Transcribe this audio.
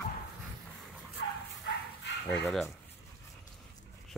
Aí, galera.